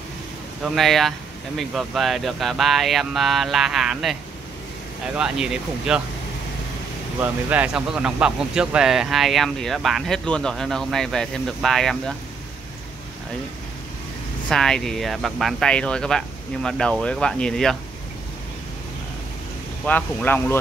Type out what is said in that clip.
Hôm nay mình vừa về được ba em La Hán này. Đấy, các bạn nhìn thấy khủng chưa? Vừa mới về xong vẫn còn nóng bỏng, hôm trước về hai em thì đã bán hết luôn rồi, nên là hôm nay về thêm được ba em nữa. Đấy. Size thì bằng bàn tay thôi các bạn, nhưng mà đầu ấy các bạn nhìn thấy chưa? Quá khủng long luôn.